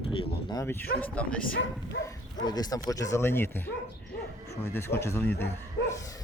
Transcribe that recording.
Тліло. Навіть щось там десь. Щось десь там хоче зеленіти. Щось десь хоче зеленіти.